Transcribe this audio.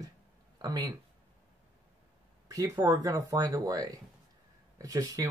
I mean, people are going to find a way. It's just human.